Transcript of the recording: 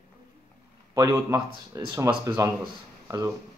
Bollywood ist schon was Besonderes. Also.